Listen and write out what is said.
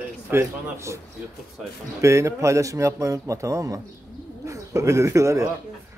Sayfana koy. YouTube sayfana. Beğenip paylaşım yapmayı unutma, tamam mı? Öyle diyorlar ya.